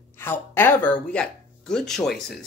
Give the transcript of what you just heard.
However, we got good choices.